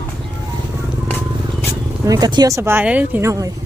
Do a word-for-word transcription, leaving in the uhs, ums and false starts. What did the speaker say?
มันก็เที่ยวสบายได้พี่น้องเลย